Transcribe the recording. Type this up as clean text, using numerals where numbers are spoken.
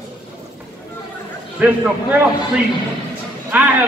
This is the fourth season. I have.